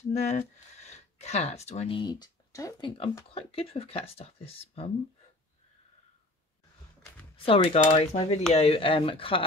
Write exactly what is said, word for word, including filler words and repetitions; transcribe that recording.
In there. Cats, do I need? I don't think I'm quite good with cat stuff this month. Sorry guys, my video um cut